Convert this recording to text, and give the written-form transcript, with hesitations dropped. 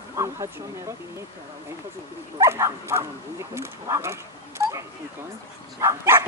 Und hat schon mehr die Meter. Einfach. Und dann.